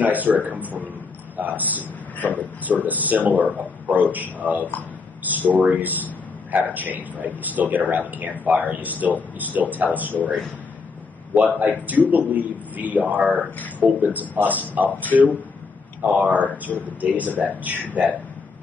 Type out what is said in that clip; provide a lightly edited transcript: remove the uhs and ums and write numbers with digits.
I sort of come from sort of a similar approach of stories haven't changed, right? You still get around the campfire, you still tell a story. What I do believe VR opens us up to are sort of the days of that.